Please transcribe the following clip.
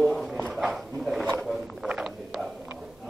Sentarsi, mica arrivare quasi che sentarsi.